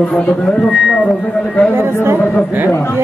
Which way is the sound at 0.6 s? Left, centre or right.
Centre.